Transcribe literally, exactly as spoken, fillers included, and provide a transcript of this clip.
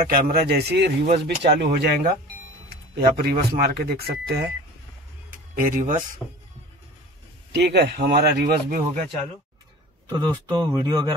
Camera जैसी reverse भी चालू हो जाएगा। ये आप रिवर्स मार के देख सकते हैं, ये रिवर्स, ठीक है, हमारा रिवर्स भी हो गया चालू। तो दोस्तों वीडियो अगर।